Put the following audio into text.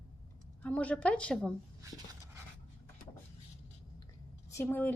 А може, печивом? Ці милі.